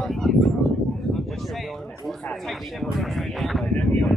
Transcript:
What's your willingness to tap?